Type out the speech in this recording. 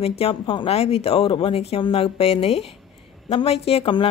បញ្ចប់ផងដែរវីដេអូរបស់នាងខ្ញុំនៅពេលនេះ ដើម្បីជាកម្លាំង។